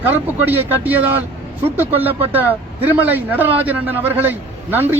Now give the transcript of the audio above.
கருப்பு கொடியை கட்டியதால் சுட்டுக் கொல்லப்பட்ட திருமலை நடராஜன் அண்ணன் அவர்களை நன்றி.